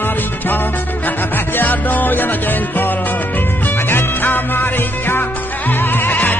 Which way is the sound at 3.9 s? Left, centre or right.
Left.